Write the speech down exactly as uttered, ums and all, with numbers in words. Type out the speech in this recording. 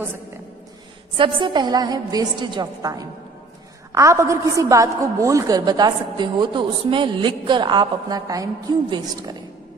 हो सकते हैं। सबसे पहला है wastage of time. आप अगर किसी बात को बोलकर बता सकते हो तो उसमें लिखकर आप अपना टाइम क्यों वेस्ट करें।